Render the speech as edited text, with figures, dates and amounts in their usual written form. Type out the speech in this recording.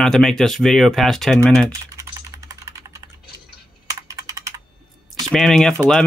Not to make this video past 10 minutes. Spamming F11.